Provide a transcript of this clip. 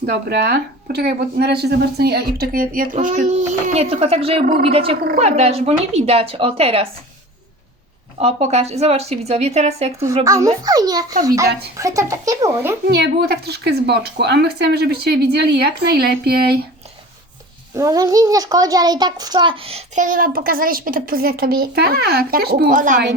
Dobra, poczekaj, bo na razie za bardzo nie. I czekaj, ja troszkę. Nie, tylko tak, żeby było widać, jak układasz, bo nie widać. O, teraz. O, pokaż. Zobaczcie, widzowie, teraz jak tu zrobimy, A no fajnie. to widać. Ale przedtem tak nie było, nie? Nie, było tak troszkę z boczku, a my chcemy, żebyście widzieli jak najlepiej. No więc nic nie szkodzi, ale i tak wczoraj wtedy wam pokazaliśmy te puzzle tobie. jak Tak, też było układamy. fajnie.